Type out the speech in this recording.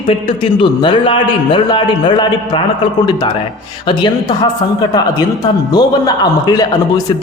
ಪೆಟ್ಟು ತಿಂದು ನರಳಾಡಿ ನರಳಾಡಿ ನರಳಾಡಿ ಪ್ರಾಣ ಕಳ್ಕೊಂಡಿದ್ದಾರೆ. ಅದೆಂತಹ ಸಂಕಟ, ಅದೆಂತಹ ನೋವನ್ನ ಆ ಮಹಿಳೆ ಅನುಭವಿಸಿದ್ದಾರೆ.